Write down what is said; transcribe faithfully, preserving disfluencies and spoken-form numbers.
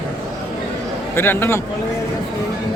ഒരു രണ്ടെണ്ണം.